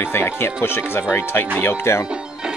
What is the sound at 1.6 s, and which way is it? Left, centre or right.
Speech, left.